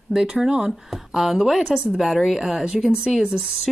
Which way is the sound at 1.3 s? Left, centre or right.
Centre.